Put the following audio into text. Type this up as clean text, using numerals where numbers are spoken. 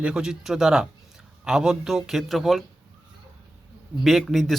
লেখচিত্র দ্বারা আবদ্ধ ক্ষেত্রফল বেগ নির্দেশ।